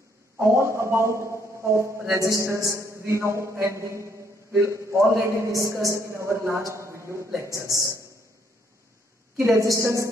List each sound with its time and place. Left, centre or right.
0.4 s a man's voice: right
7.5 s a man's voice: right
9.4 s a man's voice: right